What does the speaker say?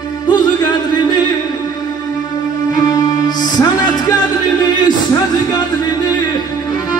Duzu qədrini, sənət qədrini, sözü qədrini.